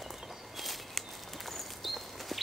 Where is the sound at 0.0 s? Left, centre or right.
Centre.